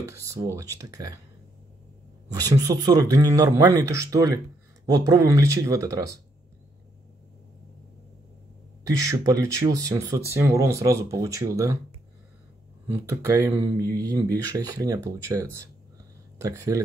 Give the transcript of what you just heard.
Сволочь такая. 840, да ненормальный ты что ли? Вот, пробуем лечить в этот раз. 1000 полечил, 707 урон сразу получил, да? Ну, такая имбейшая херня получается. Так, Феликс.